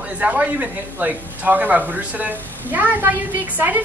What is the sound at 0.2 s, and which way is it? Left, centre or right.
Speech, centre.